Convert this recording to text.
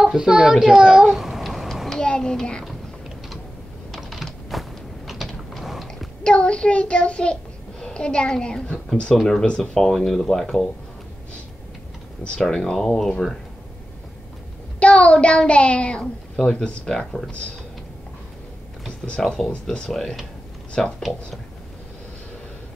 Good thing I have a jetpack. Yeah, do that. Don't sweet, don't sweet. Go down, down. I'm so nervous of falling into the black hole and starting all over. Go down, down. I feel like this is backwards. Because the South Pole is this way. South Pole, sorry.